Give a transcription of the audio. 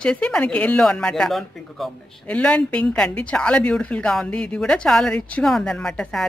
వచ్చేసి మనకి ఎల్లో అన్నమాట. Yellow and pink combination. Yellow and pink అండి, చాలా బ్యూటిఫుల్ గా ఉంది. ఇది కూడా చాలా రిచ్ గా ఉంది అనమాట.